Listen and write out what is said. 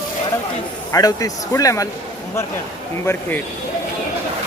38. कुठला आहे माल? उंबरखेड.